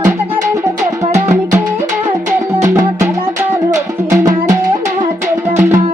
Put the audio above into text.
Current చెప్పడానికి నా చెల్లెమ్మ, కళాకారులు వచ్చినారే నా చెల్లెమ్మ.